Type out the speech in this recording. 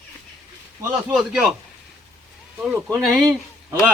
બોલો, શું હતું કયો? તો લોકો નહીં. હવે.